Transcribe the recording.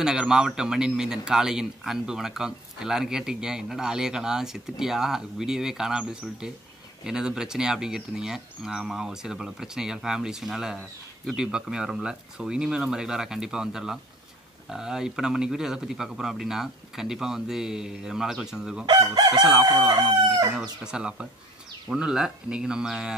நகர் மாவட்ட மண்ணின் மைந்தன் காளையின் அன்பு வணக்கம். எல்லாரும் கேட்டீங்க, என்னடா ஆளையே காணா, செத்துட்டியா, வீடியோவே காணா அப்படின்னு சொல்லிட்டு, என்னது பிரச்சனையா அப்படின்னு கேட்டிருந்தீங்க. ஆமாம், ஒரு சில பல பிரச்சனைகள், ஃபேமிலி இஷ்யூனால யூடியூப் பக்கமே வர முடியல. ஸோ இனிமேல் நம்ம ரெகுலராக கண்டிப்பாக வந்துடலாம். இப்போ நம்ம இன்றைக்கி வீடியோ எதை பற்றி பார்க்க போகிறோம் அப்படின்னா, கண்டிப்பாக வந்து ரொம்ப நாள் கழிச்சு வந்திருக்கோம். ஸோ ஒரு ஸ்பெஷல் ஆஃபரோட வரணும் அப்படின்றக்காங்க. ஒரு ஸ்பெஷல் ஆஃபர் ஒன்றும் இல்லை. இன்றைக்கி நம்ம